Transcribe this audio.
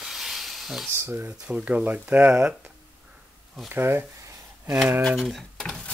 Let's see, it will go like that. Okay, and